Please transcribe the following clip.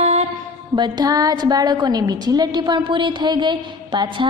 બધા જ બાળકોની બીજી લટ્ટી પણ પૂરી થઈ ગઈ. પાછા.